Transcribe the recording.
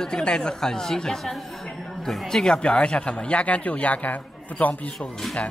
这个袋子很新很新。对，这个要表扬一下他们，鸭肝就鸭肝，不装逼说鹅肝。